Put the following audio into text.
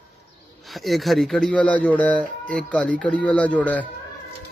एक हरी कड़ी वाला जोड़ा है, एक काली कड़ी वाला जोड़ा है।